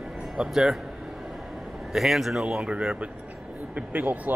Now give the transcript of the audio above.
Up there. The hands are no longer there, but big, big old club.